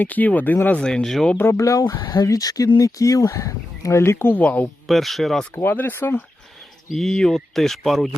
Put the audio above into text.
Один раз Енджіо обробляв від шкідників, лікував перший раз квадрісом. І от теж пару днів.